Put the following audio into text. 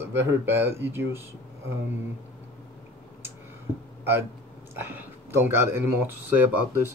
A very bad eJuice. I don't got any more to say about this.